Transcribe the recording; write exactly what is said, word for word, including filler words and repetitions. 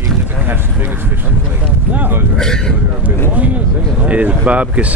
Is Bob.